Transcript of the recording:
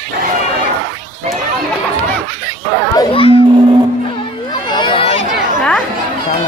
Hả?